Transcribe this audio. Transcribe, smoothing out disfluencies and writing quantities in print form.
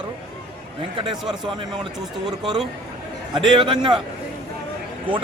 వెంకటేశ్వర స్వామి మిమ్మల్ని చూస్తూ ఊరుకోరు. అదేవిధంగా.